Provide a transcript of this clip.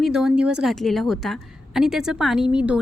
मी 2 दिवस घातलेला होता आणि त्याचं पाणी मी 2.